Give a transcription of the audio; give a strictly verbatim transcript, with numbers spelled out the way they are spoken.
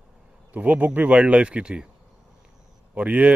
तो वो बुक भी वाइल्ड लाइफ की थी। और ये।